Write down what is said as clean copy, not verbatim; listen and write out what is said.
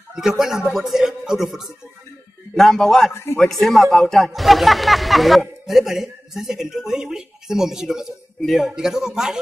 Nikakuwa namba 47 out of 47. Number what? Wakisema about time. Ndio. Pale pale mzazi akanitoa kwa hiyo shule, akasema umeshindwa masomo. Ndio. Nikatoka pale.